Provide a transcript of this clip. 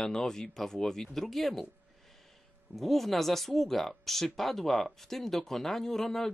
Janowi Pawłowi II. Główna zasługa przypadła w tym dokonaniu.